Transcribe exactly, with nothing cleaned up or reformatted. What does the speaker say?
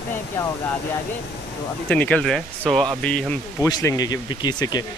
क्या होगा आगे आगे, तो अभी से निकल रहे हैं। सो अभी हम पूछ लेंगे कि विकी से कि।